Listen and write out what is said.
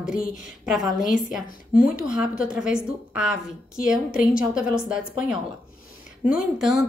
Madrid, para Valência, muito rápido através do AVE, que é um trem de alta velocidade espanhola. No entanto,